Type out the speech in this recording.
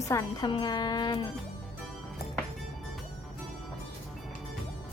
สันทำงาน